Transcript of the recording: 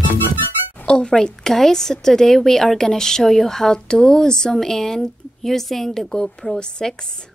Alright guys, so today we are gonna show you how to zoom in using the GoPro 6.